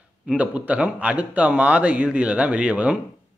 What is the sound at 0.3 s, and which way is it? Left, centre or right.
Speech, right.